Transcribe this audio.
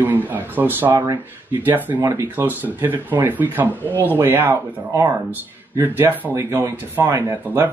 Doing close soldering, you definitely want to be close to the pivot point. If we come all the way out with our arms, you're definitely going to find that the